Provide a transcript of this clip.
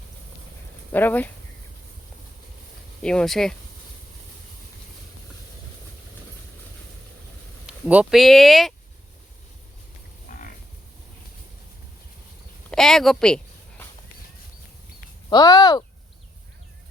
બરાબર એવું છે. ગોપી, એ ગોપી, ઓ.